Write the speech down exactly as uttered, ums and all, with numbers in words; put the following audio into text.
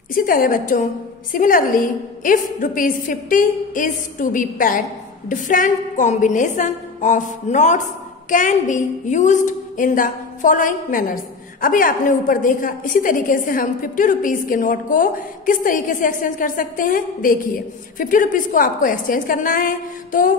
इसी तरह बच्चों, similarly if rupees fifty is to be paid, different combination of notes can be used in the following manners. अभी आपने ऊपर देखा, इसी तरीके से हम फिफ्टी रुपीज के नोट को किस तरीके से एक्सचेंज कर सकते हैं। देखिए, फिफ्टी रुपीज को आपको एक्सचेंज करना है तो।